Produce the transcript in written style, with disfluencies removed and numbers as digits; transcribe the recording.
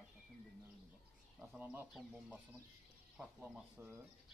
Hərəkətin bir növüdür. Məsələn, atom bombasının partlaması.